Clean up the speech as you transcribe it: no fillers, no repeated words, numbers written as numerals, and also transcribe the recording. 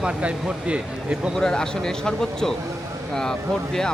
মার্কায় ভোট দিয়ে এই বগুড়ার আসনে সর্বোচ্চ ভোট দিয়ে।